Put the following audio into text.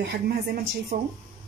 حجمها زي ما انت شايفه اهو.